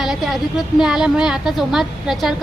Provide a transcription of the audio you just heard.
ते अधिकृत मिळाल्यामुळे आता जोमात प्रचार.